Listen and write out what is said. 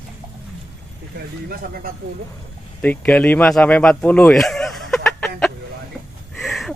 35 sampai 40. 35 sampai 40 ya.